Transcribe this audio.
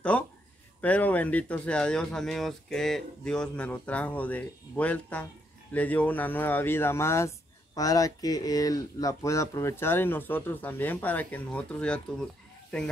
Pero bendito sea Dios, amigos, que Dios me lo trajo de vuelta, le dio una nueva vida más para que él la pueda aprovechar y nosotros también, para que nosotros ya tengamos.